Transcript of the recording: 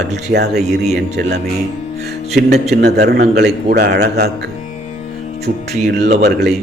மகிழ்ச்சியாக இரு என் செல்லமே. சின்ன சின்ன தருணங்களை கூட அழகாக்கு. சுற்றியுள்ளவர்களை.